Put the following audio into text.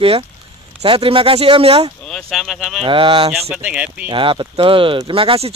Ya. Saya terima kasih Om ya. Oh, sama-sama. Yang penting happy. Ya, betul. Terima kasih.